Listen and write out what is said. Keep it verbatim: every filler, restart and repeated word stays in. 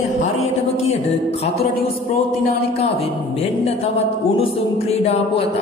හරියටම කියන කතුර නිවුස් ප්‍රවෘත්ති නාලිකාවෙන් මෙන්න තවත් උණුසුම් ක්‍රීඩා පුවතක්.